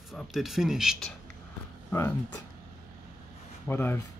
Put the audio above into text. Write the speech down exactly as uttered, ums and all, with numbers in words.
Update finished. And what I've